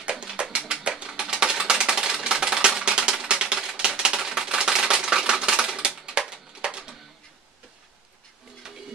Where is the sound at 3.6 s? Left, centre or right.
Right.